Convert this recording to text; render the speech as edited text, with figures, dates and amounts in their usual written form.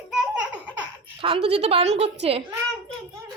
খান তো যেতে বারণ করছে।